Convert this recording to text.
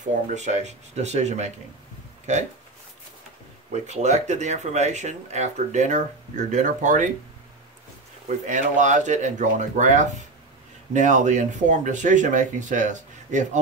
Informed decision making. Okay? We collected the information after dinner, your dinner party. We've analyzed it and drawn a graph. Now the informed decision making says, if